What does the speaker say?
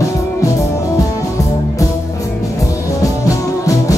(no speech)